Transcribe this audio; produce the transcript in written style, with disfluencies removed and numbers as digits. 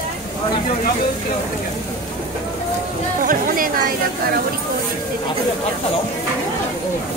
お願いだからお利口にしてて。